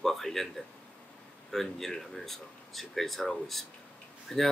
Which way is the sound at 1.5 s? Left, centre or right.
Centre.